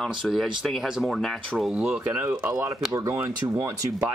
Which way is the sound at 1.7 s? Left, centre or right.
Centre.